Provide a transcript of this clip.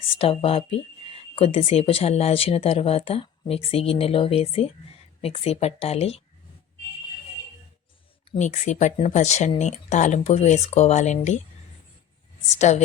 Stove ఆపి కొద్దిసేపు చల్లార్చిన తర్వాత మిక్సీ గిన్నెలో వేసి మిక్సీ పట్టాలి. మిక్సీ పట్టిన పచ్చడిని తాలింపు వేసుకోవాలండి. స్టవ్.